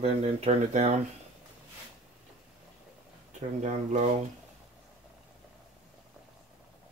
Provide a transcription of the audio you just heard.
And then turn it down. Turn down low.